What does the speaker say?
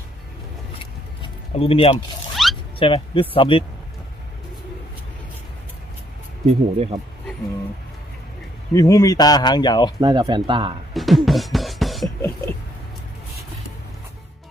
อลูมิเนียม ใช่ไหมหรือสำริด มีหูด้วยครับ มีหูมีตาหางยาว น่าจะแฟนต้า